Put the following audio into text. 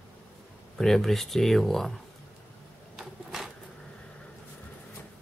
приобрести и вам.